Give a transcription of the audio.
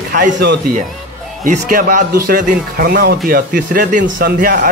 खाई से होती है। इसके बाद दूसरे दिन खरना होती है और तीसरे दिन संध्या।